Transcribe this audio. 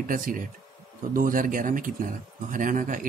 Literacy rate तो 2011 में कितना था? तो हरियाणा का।